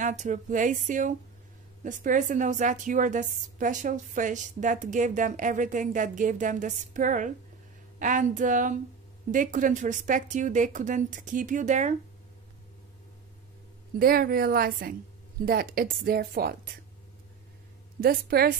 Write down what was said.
Not replace you. This person knows that you are the special fish that gave them everything, that gave them this pearl, and they couldn't respect you, they couldn't keep you there. They are realizing that it's their fault. This person